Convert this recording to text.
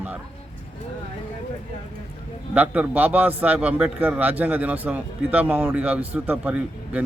Doctor Babasaheb Ambedkar రాజ్యాంగ దినోత్సవం పితామహుడిగా విస్తృత.